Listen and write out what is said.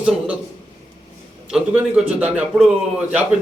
ఉండదు. అందుకని కొంచెం దాన్ని అప్పుడు జాప్యం.